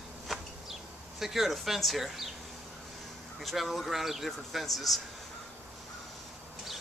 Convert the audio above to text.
Take care of the fence here. Thanks for having a look around at the different fences.